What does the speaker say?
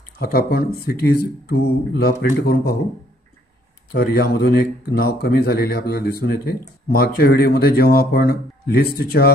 आता आपण cities 2ला print करून पाहू, तर यामधून एक नाव कमी झालेले आपल्याला दिसून येते. मागच्या व्हिडिओमध्ये जेव्हा आपण लिस्टच्या